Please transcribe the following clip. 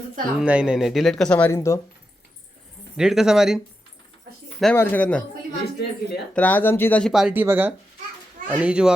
नाही नाही नाही, डिलीट कसा मारीन तो? डिलीट कसा मारीन? नाही मारू शकत ना. तर आज आमची इथं अशी पार्टी बघा आणि जो.